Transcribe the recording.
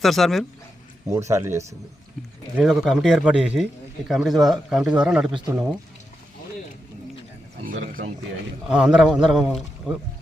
Sir మీరు 3 సార్లు చేస్తుంది. నేను ఒక కమిటీ ఏర్పాటు చేసి ఈ కమిటీ ద్వారా నడిపిస్తున్నాము. అందరం.